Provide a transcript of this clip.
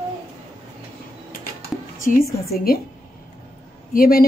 चीज़ घसेंगे। ये मैंने।